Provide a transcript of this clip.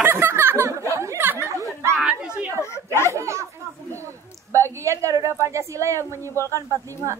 Bagian Garuda Pancasila yang menyimbolkan 45.